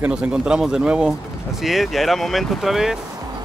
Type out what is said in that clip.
Que nos encontramos de nuevo. Así es, ya era momento otra vez.